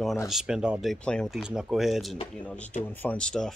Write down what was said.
I just spend all day playing with these knuckleheads and, you know, just doing fun stuff.